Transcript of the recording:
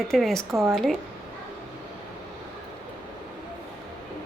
అయితే వేసుకోవాలి.